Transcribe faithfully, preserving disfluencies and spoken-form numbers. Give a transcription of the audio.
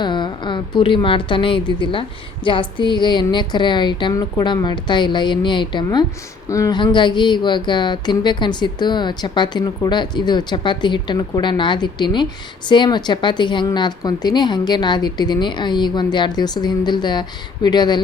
ಪೂರಿ ಮಾಡ್ತಾನೆ ಇದ್ದಿದ್ದಿಲ್ಲ ಜಾಸ್ತಿ. ಈಗ ಎಣ್ಣೆ ಕರೆ ಐಟಮ್ನು ಕೂಡ ಮಾಡ್ತಾಯಿಲ್ಲ, ಎಣ್ಣೆ ಐಟಮ್. ಹಾಗಾಗಿ ಇವಾಗ ತಿನ್ಬೇಕನ್ಸಿತ್ತು. ಚಪಾತಿನೂ ಕೂಡ, ಇದು ಚಪಾತಿ ಹಿಟ್ಟನ್ನು ಕೂಡ ನಾದಿಟ್ಟಿನಿ. ಸೇಮ್ ಚಪಾತಿಗೆ ಹೆಂಗೆ ನಾದ್ಕೊತೀನಿ ಹಾಗೆ ನಾದಿಟ್ಟಿದ್ದೀನಿ. ಈಗ ಒಂದು ಎರಡು ದಿವಸದ ಹಿಂದಿಲ್ದ ವಿಡಿಯೋದಲ್ಲಿ.